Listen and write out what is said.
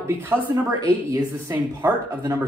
Because the number 80 is the same part of the number